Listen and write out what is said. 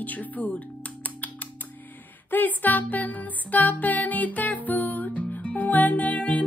Eat your food. They stop and stop and eat their food when they're in.